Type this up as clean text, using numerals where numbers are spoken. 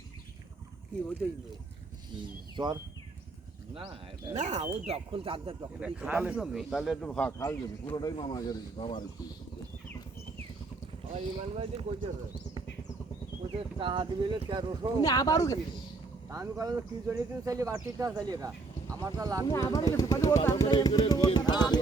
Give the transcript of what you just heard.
কি ওইটাই। চর। না, না, ও দখল যার যার দখল। খাল জমি। তাহলে একটু খাল জমি পুরোটাই মামার। আমার ইমান ভাই কইতেছে, কইতে টাকা দিবে 1300। উনি আবারও গেছে। আমি বললাম কি জন্য তুমি চাইলে বাড়তি টাকা চাইলে কা আমার তা লাগবে। উনি আবারও গেছে, বলে ও। ভালো করে এই করে দিয়ে। আমি।